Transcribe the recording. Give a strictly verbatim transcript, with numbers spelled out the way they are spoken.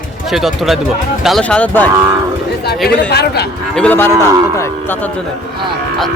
সেই তথ্যটা দেবো। তাহলে সাদাত ভাই, এগুলো বারোটা। এগুলো বারোটা কোথায় চাচার জন্য?